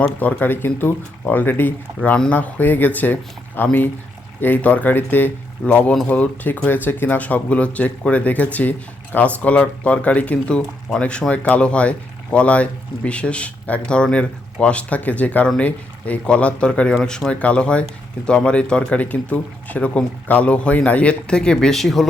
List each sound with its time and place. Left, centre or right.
0.2 s speech: left
2.0 s speech: centre
2.3 s speech: left; by 22.0 s centre